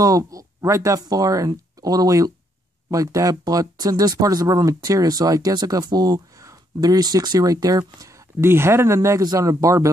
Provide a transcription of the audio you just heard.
Go right that far and all the way like that, but since this part is the rubber material, so I guess I got full 360 right there. The head and the neck is on a barbell.